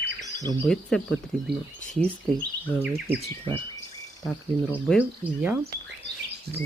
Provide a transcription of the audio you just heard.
Робити це потрібно в чистий Великий четвер. Так він робив, і я.